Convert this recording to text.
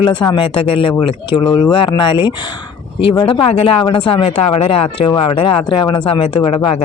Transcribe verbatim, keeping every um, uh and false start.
സമയത്തൊക്കെ അല്ലേ വിളിക്കുള്ളൂ. ഒഴിവ് പറഞ്ഞാൽ ഇവിടെ പകലാവണ സമയത്ത് അവിടെ രാത്രിയാവും, അവിടെ രാത്രി ആവണ സമയത്ത് ഇവിടെ പകൽ.